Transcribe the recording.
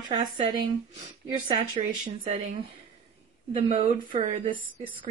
Contrast setting, your saturation setting, the mode for this